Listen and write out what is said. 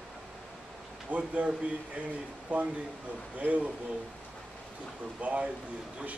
Would there be any funding available to provide the additional?